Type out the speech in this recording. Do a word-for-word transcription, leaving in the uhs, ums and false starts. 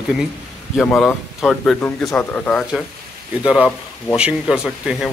Balcony ये हमारा third bedroom के साथ अटैच है। इधर आप वॉशिंग कर सकते हैं।